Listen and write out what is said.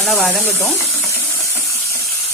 நல்லா வதங்கட்டும்.